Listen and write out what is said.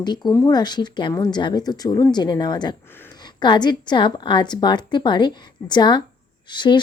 কুম্ভ রাশির কেমন যাবে তো চলুন জেনে নেওয়া যাক। কাজের চাপ আজ বাড়তে পারে, যা শেষ।